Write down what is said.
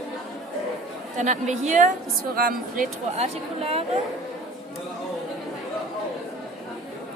Dann hatten wir hier das Foramen retroarticulare.